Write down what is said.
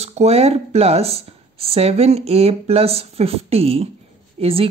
Square plus 7a plus 50 is